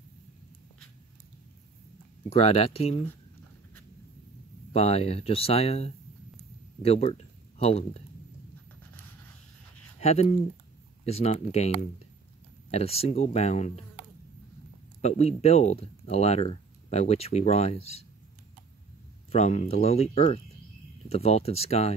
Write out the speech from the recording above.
Gradatim by Josiah Gilbert Holland. Heaven is not gained at a single bound, but we build a ladder by which we rise from the lowly earth to the vaulted sky.